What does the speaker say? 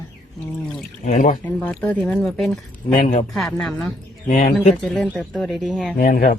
นี่ เห็นบ่ เห็นบ่ตัวที่มันบ่เป็น แม่นครับ คราบน้ำเนาะ แม่น มันก็จะเริ่มเติบโตได้ดีแฮะ แม่นครับ